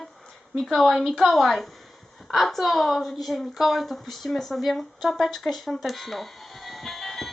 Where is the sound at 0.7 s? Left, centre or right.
Centre.